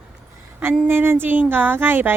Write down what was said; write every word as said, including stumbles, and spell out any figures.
안 내면 진 거 가위바위보.